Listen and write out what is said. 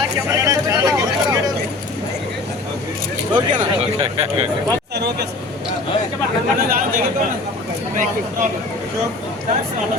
ఓకేనా? Okay sir.